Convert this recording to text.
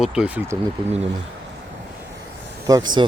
От той фільтр не поміняний. Так, все.